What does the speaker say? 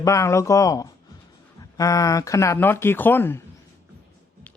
บ้างแล้วก็ ขนาดน็อตกี่คน